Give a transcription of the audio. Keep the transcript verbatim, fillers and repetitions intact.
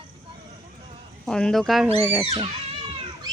অন্ধকার হয়ে গেছে।